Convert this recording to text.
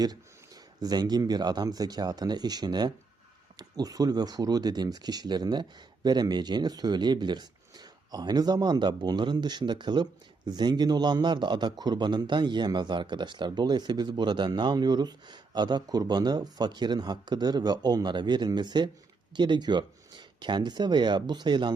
Bir zengin bir adam zekatını eşine, usul ve furu dediğimiz kişilerine veremeyeceğini söyleyebiliriz. Aynı zamanda bunların dışında kalıp zengin olanlar da adak kurbanından yiyemez arkadaşlar. Dolayısıyla biz burada ne anlıyoruz? Adak kurbanı fakirin hakkıdır ve onlara verilmesi gerekiyor. Kendisi veya bu sayılan